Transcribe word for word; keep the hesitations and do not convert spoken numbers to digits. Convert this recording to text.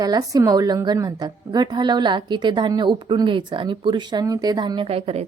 त्याला सीमोल्लंघन म्हणतात. घट हलवला की ते धान्य उपटून घ्यायचं आणि पुरुषांनी ते धान्य काय करायचं?